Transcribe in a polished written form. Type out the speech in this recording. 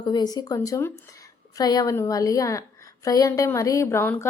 వేసి కొంచెం fry అవ్వనివ్వాలి. Fry అంటే మరీ బ్రౌన్.